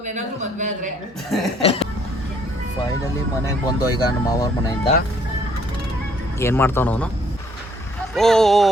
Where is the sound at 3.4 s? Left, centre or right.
Centre.